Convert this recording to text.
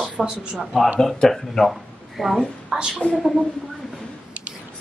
Fossil shop. No, definitely not. Why? I just want to look at Modern Bible.